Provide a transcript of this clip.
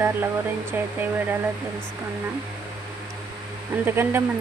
ధరల గురించి అయితే వీడియోలో తెలుసుకుందాం. ఎందుకంటే ముందు.